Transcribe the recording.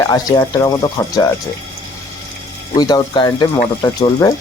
80,000 টাকার মতো খরচা আছে। উইদাউট কারেন্টে মোটরটা চলবে।